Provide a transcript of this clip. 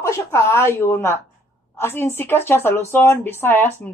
Siya kaayo na as in sikat siya sa Luzon, Visayas,